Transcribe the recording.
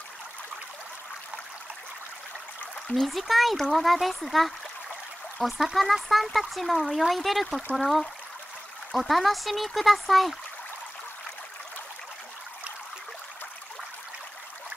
短い動画ですが、お魚さんたちの泳いでるところをお楽しみください。